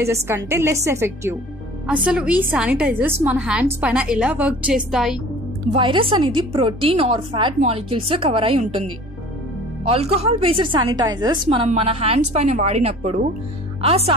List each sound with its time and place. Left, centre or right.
0.0 s a woman's voice: centre
5.7 s a woman's voice: right
9.8 s a woman's voice: right